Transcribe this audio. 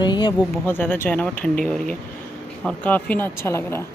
रही है, वो बहुत ज़्यादा जो है ना वो ठंडी हो रही है और काफ़ी ना अच्छा लग रहा है।